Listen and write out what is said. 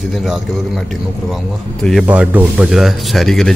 इसी दिन रात के वक्त मैं डेमो करवाऊंगा। तो ये बाहर ढोल बज रहा है, सहरी के लिए।